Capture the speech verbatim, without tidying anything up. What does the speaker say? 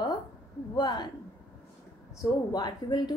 one. So what we will do?